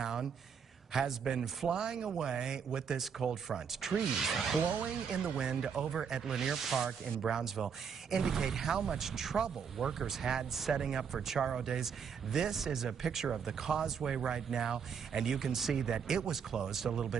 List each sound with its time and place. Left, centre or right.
0.0 s a sound: centre
0.9 s speech: centre
5.2 s speech: centre